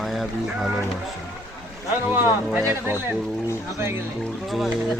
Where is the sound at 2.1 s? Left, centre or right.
Right.